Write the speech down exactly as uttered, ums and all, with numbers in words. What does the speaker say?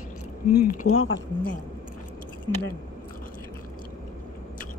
음, 조화가 좋네요. 근데.